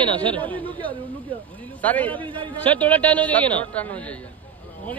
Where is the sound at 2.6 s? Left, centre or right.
Centre.